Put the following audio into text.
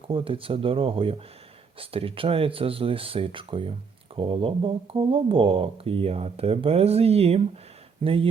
Котиться дорогою, стрічається з лисичкою. Колобок, колобок, я тебе з'їм. Не.